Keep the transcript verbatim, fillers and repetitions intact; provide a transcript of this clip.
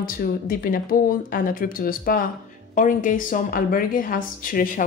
To dip in a pool and a trip to the spa, or in case some albergue has chair.